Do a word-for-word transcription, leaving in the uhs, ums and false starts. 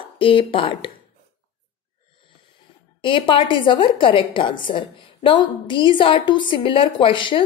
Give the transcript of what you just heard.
A part. A part is our correct answer. Now these are two similar questions.